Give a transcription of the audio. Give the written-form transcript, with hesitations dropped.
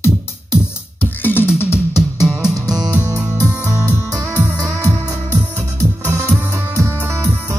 (no speech)